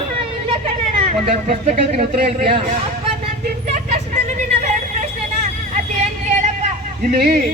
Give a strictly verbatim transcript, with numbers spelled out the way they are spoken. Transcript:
ಇಲ್ಲ ಕಣಣ್ಣ. ಒಂದೆರಡು ಪ್ರಶ್ನೆ ಕೇಳ್ತೀನಿ, ಉತ್ತರ ಹೇಳ್ತೀಯಾ? ಅಪ್ಪ, ನಾನ್ ತಿಂತ ಕಷ್ಟದಲ್ಲಿ ನಿನ್ನ ಎರಡು ಪ್ರಶ್ನೆನಾ? ಅದೇನ್ ಕೇಳಪ್ಪ. ಇಲ್ಲಿ.